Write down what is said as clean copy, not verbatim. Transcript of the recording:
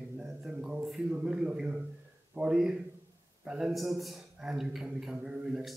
Let them go, feel the middle of your body, balance it, and you can become very relaxed.